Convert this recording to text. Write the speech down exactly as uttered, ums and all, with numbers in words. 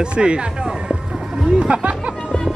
Si.